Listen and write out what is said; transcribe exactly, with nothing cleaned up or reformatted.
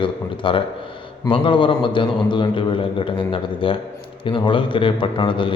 ತೆಗೆದುಕೊಂಡಿದ್ದಾರೆ. ಮಂಗಳವಾರ ಮಧ್ಯಾಹ್ನ ಒಂದು ಗಂಟೆ ವೇಳೆ ಘಟನೆ ನಡೆದಿದೆ. ಇನ್ನು ಹೊಳಲ್ಕೆರೆ ಪಟ್ಟಣದಲ್ಲಿ.